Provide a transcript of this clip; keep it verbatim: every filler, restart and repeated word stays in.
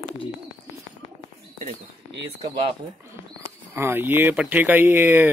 जी। ये देखो, ये इसका बाप है। हाँ, ये पट्टे का ये।